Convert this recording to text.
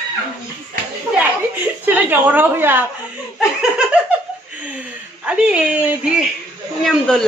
ཕྱི་ལ་རྒྱག་རོགས་ཡ། ཨ་ནི་འདི་མཉམ་དུ་ལ།